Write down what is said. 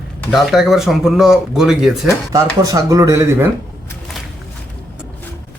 ডালটা একেবারে সম্পূর্ণ গলে গিয়েছে। তারপর শাকগুলো ঢেলে দিবেন।